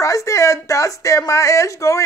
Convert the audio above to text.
Rusty and dusty. My age going.